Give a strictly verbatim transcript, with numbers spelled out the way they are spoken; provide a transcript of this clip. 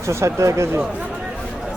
একশো ষাট টাকা কেজি।